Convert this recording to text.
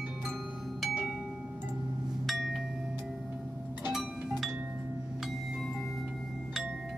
(no speech)